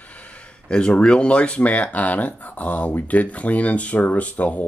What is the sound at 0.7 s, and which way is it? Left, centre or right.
Speech, centre.